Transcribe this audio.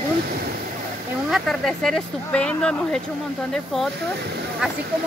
En un atardecer estupendo, hemos hecho un montón de fotos, así como